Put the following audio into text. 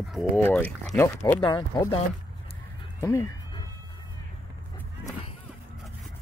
Boy. No, hold on, hold on. Come here.